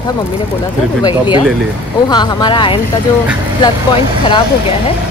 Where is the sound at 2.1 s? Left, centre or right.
Centre.